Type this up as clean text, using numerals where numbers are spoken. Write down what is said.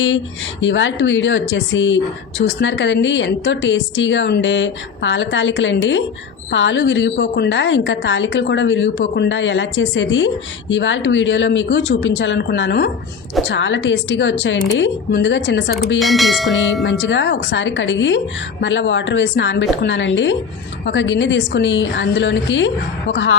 ఇవాళ వీడియో వచ్చేసి చూస్తున్నారు కదండి, ఎంతో టేస్టీగా ఉండే పాల తాలికలండి. పాలు విరిగిపోకుండా ఇంకా తాలికలు కూడా విరిగిపోకుండా ఎలా చేసేది ఇవాళ వీడియోలో మీకు చూపించాలనుకున్నాను. చాలా టేస్టీగా వచ్చాయండి. ముందుగా చిన్న సగ్గు బియ్యాన్ని తీసుకుని మంచిగా ఒకసారి కడిగి మరలా వాటర్ వేసి నానబెట్టుకున్నానండి. ఒక గిన్నె తీసుకుని అందులోనికి ఒక